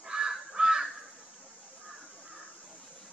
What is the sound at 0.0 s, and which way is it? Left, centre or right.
Crow, centre.